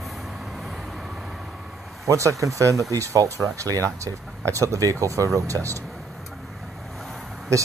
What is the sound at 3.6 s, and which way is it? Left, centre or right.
Speech, right.